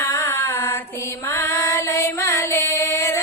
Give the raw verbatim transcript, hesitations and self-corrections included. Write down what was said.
હિમાલયમાં લેર.